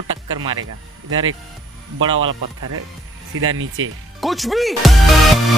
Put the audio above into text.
टक्कर मारेगा। इधर एक बड़ा वाला पत्थर है, सीधा नीचे। कुछ भी।